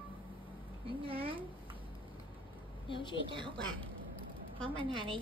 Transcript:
眼眼，你好中意間屋啊？訪問下你。